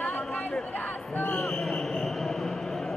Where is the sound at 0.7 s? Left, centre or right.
Left.